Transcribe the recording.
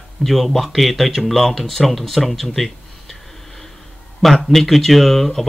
យករបស់គេទៅចម្លងទាំងស្រុងទាំងស្រុងចឹងទេ។ បាទនេះគឺជាអ្